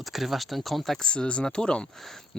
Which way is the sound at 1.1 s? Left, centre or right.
Left.